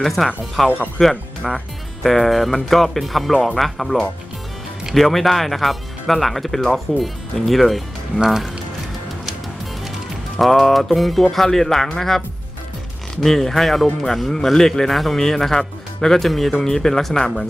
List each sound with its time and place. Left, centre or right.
0.0 s speech: centre
10.4 s speech: centre
13.2 s speech: centre